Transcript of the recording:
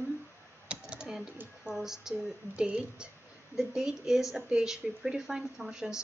And equals to date. The date is a PHP predefined function.